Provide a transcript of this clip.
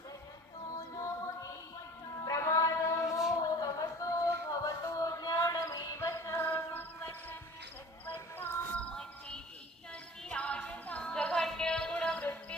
प्रमादो मोहो तमसो भवतो ज्ञानमेव च. जघन्य गुणवृत्ति.